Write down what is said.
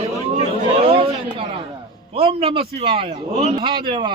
ఓం నమ శివాయ. మహాదేవ.